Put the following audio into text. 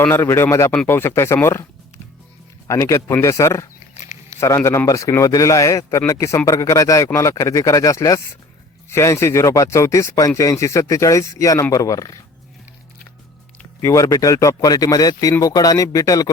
होणार. व्हिडिओमध्ये आपण पाहू शकताय समोर अनिकेत फुंदे सर. सरांचा नंबर स्क्रीनवर दिलेला आहे, तर नक्की संपर्क करायचा आहे कुणाला खरेदी करायचे असल्यास 8605348547 या नंबरवर. Pure beetle top क्वालिटीमध्ये तीन बोकड आणि बिटल.